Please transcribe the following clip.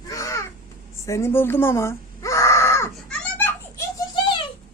Seni buldum ama. Ama ben iki kere.